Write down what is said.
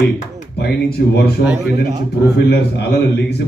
పైనుంచి వర్షం, కింద నుంచి ప్రొఫైలర్స్, అలలు లెగిసి.